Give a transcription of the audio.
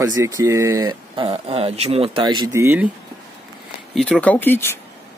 Fazer aqui a desmontagem dele e trocar o kit.